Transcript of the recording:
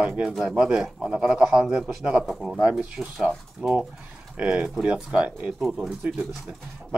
現在まで、なかなか判然としなかったこの内密出産の取り扱い等々についてですね、